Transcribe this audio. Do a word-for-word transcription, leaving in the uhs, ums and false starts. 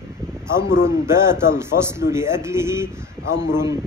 أمر بات الفصل لأجله أمر.